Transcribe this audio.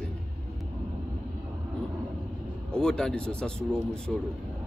Oba otandise osasula omusolo.